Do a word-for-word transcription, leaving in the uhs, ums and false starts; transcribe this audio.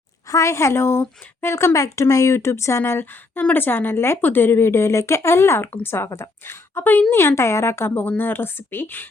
Hi hello, welcome back to my YouTube channel. നമ്മുടെ ചാനലിലെ പുതിയൊരു വീഡിയോയിലേക്ക് എല്ലാവർക്കും സ്വാഗതം. അപ്പോൾ ഇന്ന് ഞാൻ തയ്യാറാക്കാൻ പോകുന്ന റെസിപ്പി